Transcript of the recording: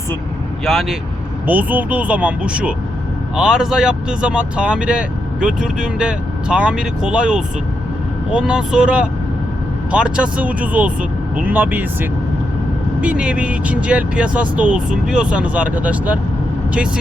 Yani bozulduğu zaman bu şu. Arıza yaptığı zaman tamire götürdüğümde tamiri kolay olsun. Ondan sonra parçası ucuz olsun, bulunabilsin. Bir nevi ikinci el piyasası da olsun diyorsanız arkadaşlar kesin.